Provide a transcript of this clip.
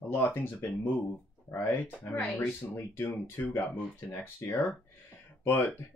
A lot of things have been moved, right? I mean, recently Dune 2 got moved to next year. But